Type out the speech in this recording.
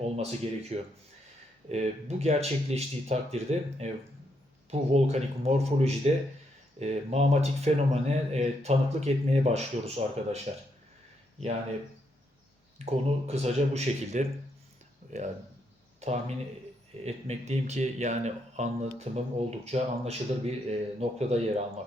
Olması gerekiyor. Bu gerçekleştiği takdirde bu volkanik morfolojide magmatik fenomene tanıklık etmeye başlıyoruz arkadaşlar. Yani konu kısaca bu şekilde. Yani tahmin etmekteyim ki yani anlatımım oldukça anlaşılır bir noktada yer almakta.